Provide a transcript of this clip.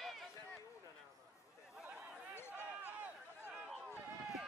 Ya vi una nada más.